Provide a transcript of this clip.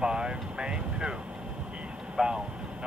5, Main 2, eastbound.